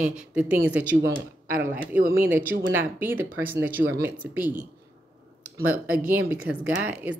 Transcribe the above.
The things that you want out of life. It would mean that you will not be the person that you are meant to be. But again, because God is